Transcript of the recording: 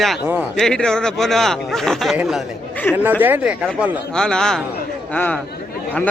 చేయండి ఎవరన్నా ఫోను. చేయండి, నిన్న చేయండి కడపల్లో. అవునా? అన్న.